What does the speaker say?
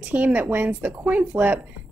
Team that wins the coin flip.